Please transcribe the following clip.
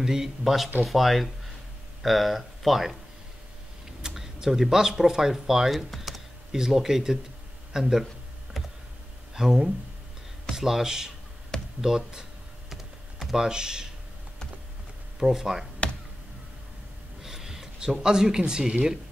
The bash profile file. So the bash profile file is located under home slash dot bash profile. So as you can see here,